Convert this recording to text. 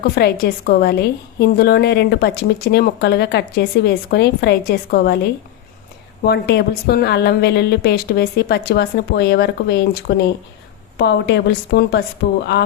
Fry చేసుకోవాలి. ఇందులోనే 2 పచ్చిమిర్చిని ముక్కలుగా కట్ చేసి వేసుకొని ఫ్రై చేసుకోవాలి. 1 టేబుల్ స్పూన్ అల్లం వెల్లుల్లి పేస్ట్ వేసి పచ్చివాసన పోయే వరకు వేయించుకుని పావు టేబుల్ స్పూన్ పసుపు, హాఫ్